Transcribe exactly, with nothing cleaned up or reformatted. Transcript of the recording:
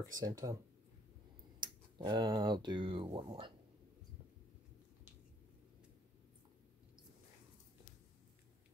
At the same time. I'll do one more.